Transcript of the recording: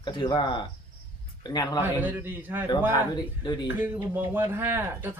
ก็ถือว่าเป็นงานของเราเอง ผ่านไปได้ด้วยดีใช่ แต่ว่า เพราะว่า ผ่านด้วยดี คือผมมองว่าถ้าจะ